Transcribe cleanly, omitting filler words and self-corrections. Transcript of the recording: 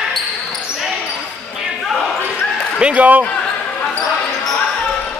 Bingo.